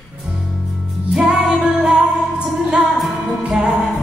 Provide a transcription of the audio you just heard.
Jij blijft naar me kijken.